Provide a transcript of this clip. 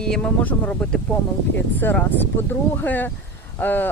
І ми можемо робити помилки. Це раз. По-друге,